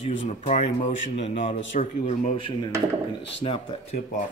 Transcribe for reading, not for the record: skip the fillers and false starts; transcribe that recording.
Using a prying motion and not a circular motion, and it snapped that tip off.